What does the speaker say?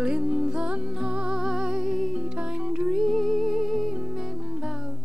In the night I'm dreaming about.